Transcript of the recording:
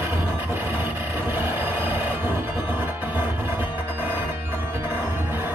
(no speech)